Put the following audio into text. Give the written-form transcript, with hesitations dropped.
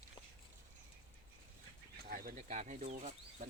ถ่ายบรรยากาศให้ดูครับ